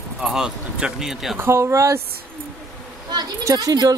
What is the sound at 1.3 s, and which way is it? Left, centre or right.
Speech, right.